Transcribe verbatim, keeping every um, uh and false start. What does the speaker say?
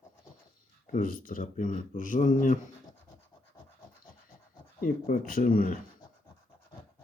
Tu zdrapiemy porządnie i patrzymy.